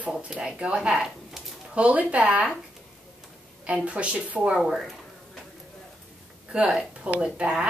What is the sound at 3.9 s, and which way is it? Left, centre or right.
Speech, right.